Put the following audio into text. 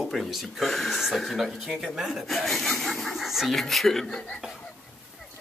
Open and you see cookies. It's like, you know, you can't get mad at that. So you're good.